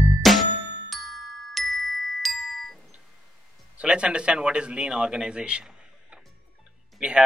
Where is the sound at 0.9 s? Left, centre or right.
Centre.